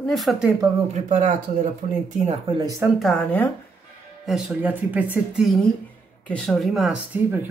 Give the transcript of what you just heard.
Nel frattempo avevo preparato della polentina, quella istantanea. Adesso gli altri pezzettini che sono rimasti, perché